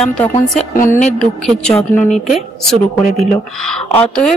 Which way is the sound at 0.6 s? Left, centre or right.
Left.